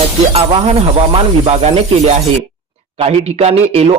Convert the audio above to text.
आवाहन हवामान विभागाने केले आहे. काही ठिकाणी येलो.